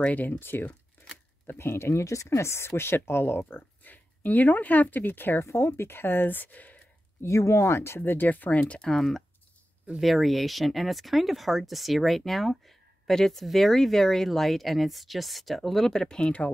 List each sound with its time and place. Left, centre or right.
0.0 s speech: left
1.6 s speech: left
5.4 s speech: left
7.2 s speech: left
8.0 s speech: left
8.8 s speech: centre